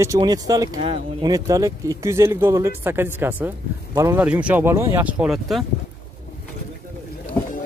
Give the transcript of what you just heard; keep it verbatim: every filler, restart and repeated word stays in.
Necha, o'n yettitalik? Ha, o'n yettitalik ikki yuz ellik dollarlik stokadiskasi. Balonlar yumshoq balon, yaxshi holatda.